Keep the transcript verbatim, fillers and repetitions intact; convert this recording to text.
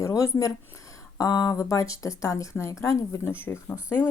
Розмір. Ви бачите стан їх на екрані, видно, що їх носили.